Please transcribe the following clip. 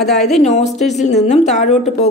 അതായത് നോസ്ട്രിൽസിൽ നിന്നും താഴോട്ട്.